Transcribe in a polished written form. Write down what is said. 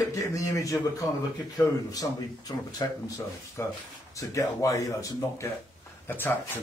Getting the image of a kind of a cocoon of somebody trying to protect themselves, to get away, you know, to not get attacked.